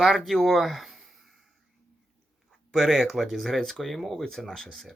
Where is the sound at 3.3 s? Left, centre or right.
Centre.